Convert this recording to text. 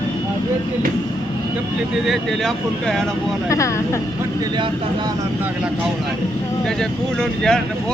देतेली चपली ते देतेली, आपण काय ह्याला बोलायचं म्हणतेली, आता आला लागला कावळा त्याच्या बोलून घ्या.